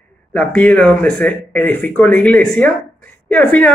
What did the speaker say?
La piedra donde se edificó la iglesia. Y al final